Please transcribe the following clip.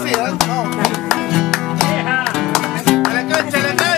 Sí, ¿eh? No. A la cancha, a la cancha.